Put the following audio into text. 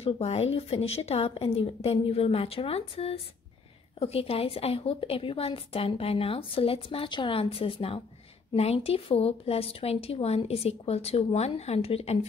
While you finish it up, and then we will match our answers. Okay guys, I hope everyone's done by now. So let's match our answers now. 94 plus 21 is equal to 154.